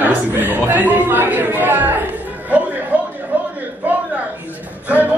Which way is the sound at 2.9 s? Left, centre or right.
Right.